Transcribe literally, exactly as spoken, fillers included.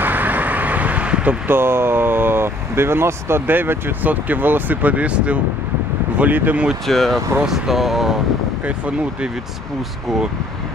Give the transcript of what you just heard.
Тобто дев'яносто дев'ять відсотків велосипедистів волітимуть просто кайфанути від спуску.